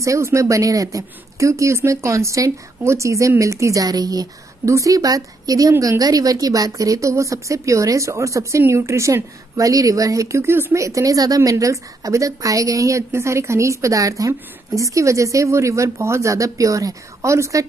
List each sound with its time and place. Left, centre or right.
0.0 s speech: right
3.8 s a woman's voice: right